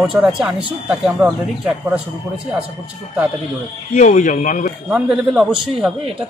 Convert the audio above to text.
সহচর আছে আনিসুর, তাকে আমরা অলরেডি ট্র্যাক করা শুরু করেছি। আশা করছি খুব তাড়াতাড়ি ধরে। কি অভিযোগ? নন বেলেবল অবশ্যই হবে এটা।